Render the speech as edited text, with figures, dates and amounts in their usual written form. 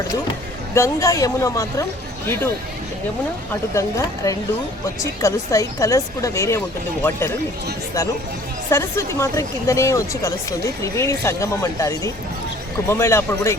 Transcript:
గంగా యమున మాత్రం ఇటు యమున అటు గంగా రెండు వచ్చి కలుస్తాయి. కలర్స్ కూడా వేరే ఉంటుంది వాటర్, మీకు చూపిస్తాను. సరస్వతి మాత్రం కిందనే వచ్చి కలుస్తుంది. త్రివేణి సంగమం అంటారు ఇది. కుంభమేళ అప్పుడు కూడా.